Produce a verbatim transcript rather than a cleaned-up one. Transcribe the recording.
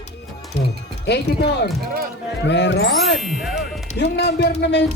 So, eighty-four. Meron. Yung number na medyo